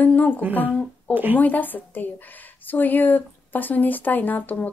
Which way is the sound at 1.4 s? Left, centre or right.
Left.